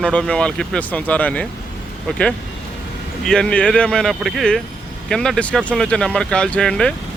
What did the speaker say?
ఉన్నాడు, మేము వాళ్ళకి ఇప్పిస్తాం సార్ అని. ఓకే, ఇవన్నీ ఏదేమైనప్పటికీ కింద డిస్క్రిప్షన్లో వచ్చే నెంబర్ కాల్ చేయండి.